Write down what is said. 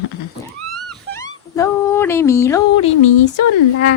โลเรมีโลเรมีซนลา